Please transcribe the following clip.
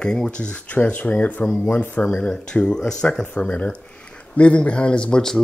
Which is transferring it from one fermenter to a second fermenter, leaving behind as much